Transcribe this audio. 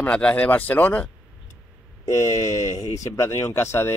Me la traje de Barcelona y siempre la he tenido en casa.